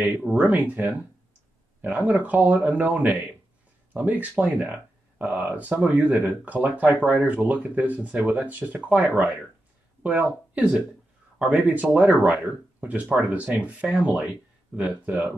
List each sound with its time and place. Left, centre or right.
0.0 s speech: centre
10.5 s speech: centre